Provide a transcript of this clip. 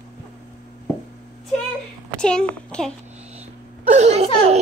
10. 10. Okay. So.